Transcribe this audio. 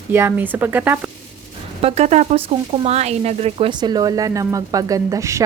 Yummy. So pagkatapos kong kumain, nag-request si Lola na magpaganda siya.